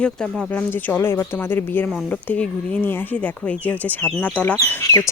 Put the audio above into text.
হোক, তা ভাবলাম যে চলো এবার তোমাদের বিয়ের মণ্ডপ থেকে ঘুরিয়ে নিয়ে আসি। দেখো এই যে হচ্ছে ছাদনাতলা, তো।